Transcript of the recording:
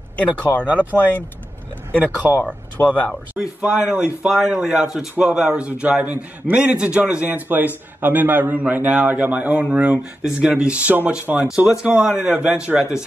In a car, not a plane, in a car, 12 hours. We finally, finally, after 12 hours of driving, made it to Jonah's aunt's place. I'm in my room right now. I got my own room. This is gonna be so much fun. So let's go on an adventure at this